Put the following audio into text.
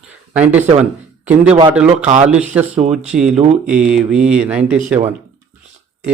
97, కింది వాటిలో కాలుష్య సూచీలు ఏవి? 97.